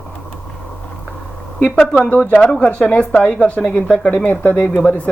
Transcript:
21, ಜಾರು ಘರ್ಷಣೆ ಸ್ಥಾಯಿ ಘರ್ಷಣೆಗಿಂತ ಕಡಿಮೆ ಇರ್ತದೆ, ವಿವರಿಸಿ.